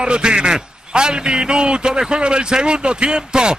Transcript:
Martín. Al minuto de juego del segundo tiempo.